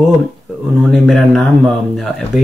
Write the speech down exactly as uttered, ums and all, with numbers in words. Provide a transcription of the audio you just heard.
उन्होंने मेरा नाम।